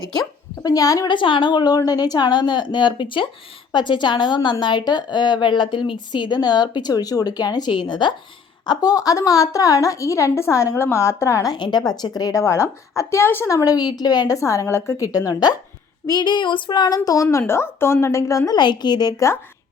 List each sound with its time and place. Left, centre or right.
0.1 s a woman's voice: left
8.6 s a woman's voice: left
11.4 s a woman's voice: left
12.3 s a woman's voice: left
13.7 s a woman's voice: left
14.3 s a woman's voice: left
16.0 s a woman's voice: left
17.3 s a woman's voice: left
18.5 s a woman's voice: left